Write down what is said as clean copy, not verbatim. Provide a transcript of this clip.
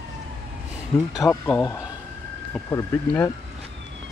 New Topgolf. I'll put a big net.